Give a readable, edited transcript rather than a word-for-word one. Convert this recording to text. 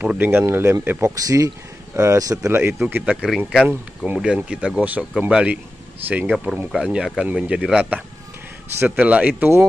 Dengan lem epoksi, setelah itu kita keringkan, kemudian kita gosok kembali sehingga permukaannya akan menjadi rata. Setelah itu